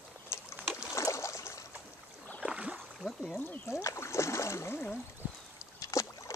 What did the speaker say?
Is that the end right there? Not down there.